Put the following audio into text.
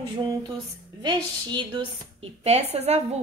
Conjuntos, vestidos e peças avulsas.